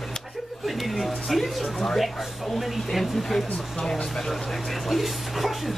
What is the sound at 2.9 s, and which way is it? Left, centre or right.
Speech, centre.